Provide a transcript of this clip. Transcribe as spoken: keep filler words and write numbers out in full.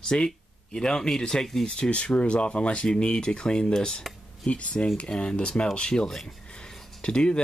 See, you don't need to take these two screws off unless you need to clean this heatsink and this metal shielding. To do that,